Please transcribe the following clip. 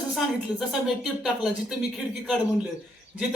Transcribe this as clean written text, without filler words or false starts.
सांगितलं, जसा मी टेप टाकला, जिथं मी खिडकी काढ म्हणलं, जिथं.